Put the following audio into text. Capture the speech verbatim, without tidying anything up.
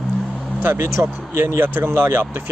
Tabii çok yeni yatırımlar yaptı.